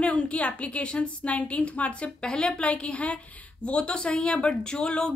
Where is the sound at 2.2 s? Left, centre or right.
Centre.